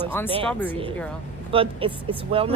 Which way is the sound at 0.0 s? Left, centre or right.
Centre.